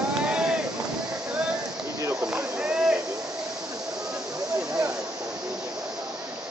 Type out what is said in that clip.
26、27。